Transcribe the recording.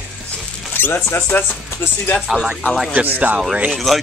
So that's I like your style, Ray. You like